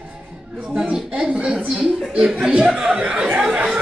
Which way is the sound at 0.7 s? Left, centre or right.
Centre.